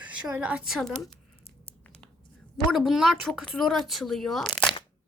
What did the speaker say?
Şöyle açalım. Bu arada bunlar çok zor açılıyor.